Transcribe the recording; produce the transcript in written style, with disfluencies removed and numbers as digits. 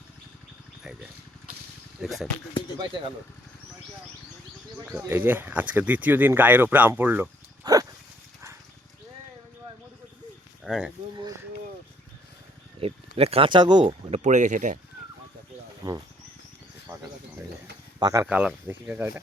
এই যে দেখছেন, এই যে আজকে দ্বিতীয় দিন গায়ের ওপরে আম পড়লো। হ্যাঁ, এটা কাঁচা গো, এটা পড়ে গেছে এটা। পাকার কালার দেখি কাকা এটা।